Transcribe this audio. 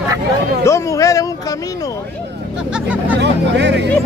Dos mujeres, un camino. Dos mujeres.